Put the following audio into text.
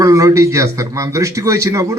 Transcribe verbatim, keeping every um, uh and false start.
Notice చేస్తారు. మన దృష్టికి వచ్చినప్పుడు.